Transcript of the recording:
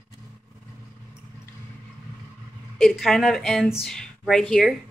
It kind of ends right here.